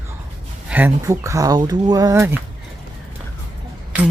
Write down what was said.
เห็นภูเขาด้วย